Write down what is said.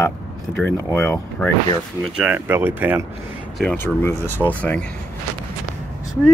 To drain the oil right here from the giant belly pan, so you don't have to remove this whole thing. Sweet.